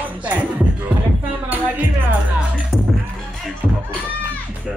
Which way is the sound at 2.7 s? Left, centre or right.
Centre.